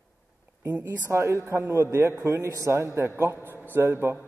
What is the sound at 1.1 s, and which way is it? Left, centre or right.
A man's voice, right.